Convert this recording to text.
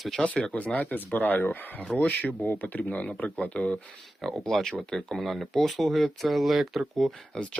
Від часу, як ви знаєте, збираю гроші, бо потрібно, наприклад, оплачувати комунальні послуги, це електрику. З